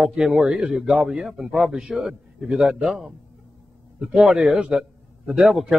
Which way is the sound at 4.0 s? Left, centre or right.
Centre.